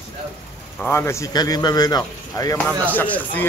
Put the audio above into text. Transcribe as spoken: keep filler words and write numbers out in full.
أنا شي كلمة من هنا، هيا من عند الشخص شخصيا.